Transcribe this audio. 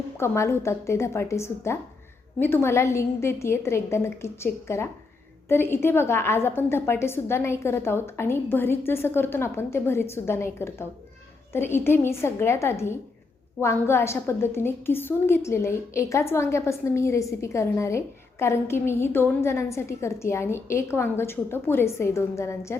खूप कमाल होतात ते धपाटेसुद्धा. मी तुम्हाला लिंक देते, तर एकदा नक्कीच चेक करा. तर इथे बघा, आज आपण धपाटेसुद्धा नाही करत आहोत आणि भरीत जसं करतो ना आपण ते भरीतसुद्धा नाही करत आहोत. तर इथे मी सगळ्यात आधी वांगं अशा पद्धतीने किसून घेतलेलं आहे. एकाच वांग्यापासून मी ही रेसिपी करणार आहे, कारण की मी ही 2 जणांसाठी करते आणि एक वांगं छोटं पुरेसं आहे 2 जणांच्या.